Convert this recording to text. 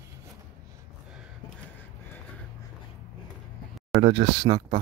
I just snuck behind.